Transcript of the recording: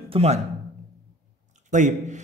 8. طيب.